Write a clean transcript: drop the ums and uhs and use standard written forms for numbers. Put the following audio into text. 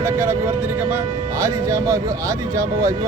ಅಭಿವೃದ್ಧಿ ನಿಗಮ, ಆದಿ ಜಾಂಬವ.